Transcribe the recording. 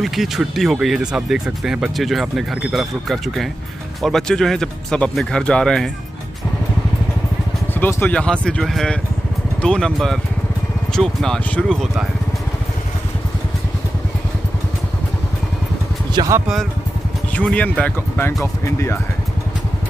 की छुट्टी हो गई है, जैसा आप देख सकते हैं बच्चे जो है अपने घर की तरफ रुख कर चुके हैं और बच्चे जो हैं जब सब अपने घर जा रहे हैं। तो दोस्तों यहाँ से जो है 2 नंबर चोपना शुरू होता है। यहाँ पर union bank of India है।